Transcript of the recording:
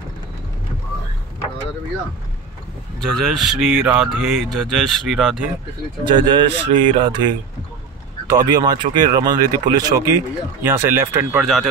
जय जय श्री राधे, जय जय श्री राधे, जय जय श्री राधे। तो अभी हम आ चुके हैं रमन रेती पुलिस चौकी। यहाँ से लेफ्ट हैंड पर जाते।